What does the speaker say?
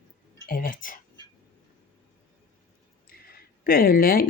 Evet. Böyle.